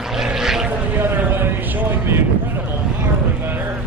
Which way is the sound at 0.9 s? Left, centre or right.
Right.